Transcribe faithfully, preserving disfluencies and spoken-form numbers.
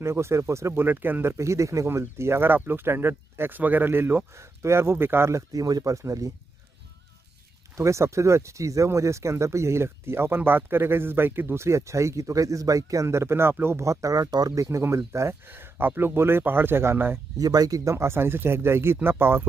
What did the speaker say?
को सिर्फ और सिर्फ बुलेट के अंदर पे ही देखने को मिलती है। अगर आप लोग स्टैंडर्ड एक्स वगैरह ले लो तो यार वो बेकार लगती है मुझे पर्सनली। तो गाइस सबसे जो अच्छी चीज़ है वो मुझे इसके अंदर पे यही लगती है। अब अपन बात करें गाइस इस बाइक की दूसरी अच्छाई की, तो गाइस इस बाइक के अंदर पे ना आप लोगों को बहुत तगड़ा टॉर्क देखने को मिलता है। आप लोग बोलो ये पहाड़ चढ़ाना है, ये बाइक एकदम आसानी से चहक जाएगी, इतना पावरफुल।